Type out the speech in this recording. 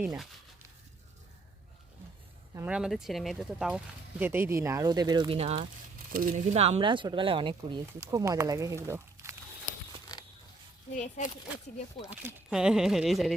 না। আমরা আমাদের ছেলে মেয়েদের তো তাও যেতেই দিই না, রোদে বেরোবি না, করবি না, কিন্তু আমরা ছোটোবেলায় অনেক কুড়িয়েছি, খুব মজা লাগে এগুলো। রেসার দিয়ে পোড়াতে। হ্যাঁ, রেসারি।